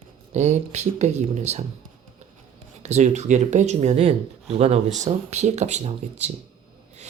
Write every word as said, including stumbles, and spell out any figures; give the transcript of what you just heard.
네, p 빼기 이분의 삼. 그래서 이 두 개를 빼주면은 누가 나오겠어? p의 값이 나오겠지.